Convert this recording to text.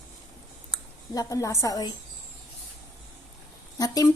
Wala pang lasa, oy.